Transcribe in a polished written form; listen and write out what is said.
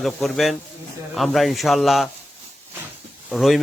করবেন। আমরা ইনশাল্লাহ রহিম।